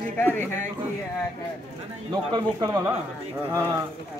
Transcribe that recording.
कह रहे हैं कि लोकल वोकल वाला। हाँ।